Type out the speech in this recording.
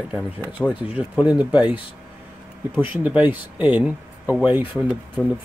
Damaging it. So what it is, you're just pulling the base, you're pushing the base in away from the.